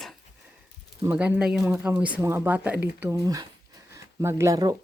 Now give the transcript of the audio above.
Maganda yung mga kamoy sa mga bata ditong maglaro.